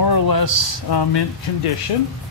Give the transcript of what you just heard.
More or less mint condition.